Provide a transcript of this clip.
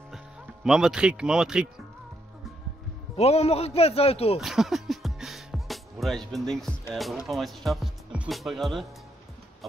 Mach mal Trick, mach mal Trick. Bruder, mach mal Rückwärtssalto. Bruder, ich bin Dings, Europameisterschaft im Fußball gerade.